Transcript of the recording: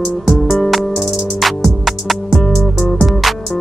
(no speech)